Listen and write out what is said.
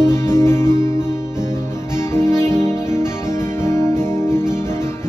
(no speech)